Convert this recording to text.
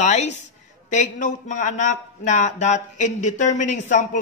Size. Take note, mga anak, na that in determining sample